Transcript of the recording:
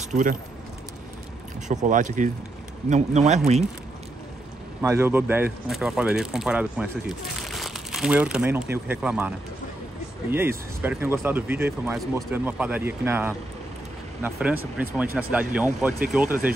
Textura. O chocolate aqui não é ruim, mas eu dou 10 naquela padaria comparado com essa aqui. 1 euro também não tenho o que reclamar, né? E é isso, espero que tenham gostado do vídeo aí, foi mais mostrando uma padaria aqui na França, principalmente na cidade de Lyon. Pode ser que outras regiões.